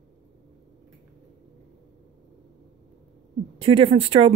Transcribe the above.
Two different strobe